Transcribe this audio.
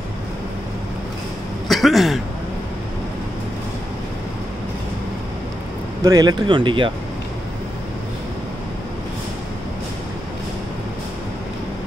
ഇതൊരു ഇലക്ട്രിക് വണ്ടിക്കാ.